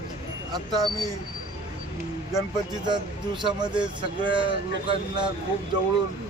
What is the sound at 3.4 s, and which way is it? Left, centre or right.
A man's voice, centre.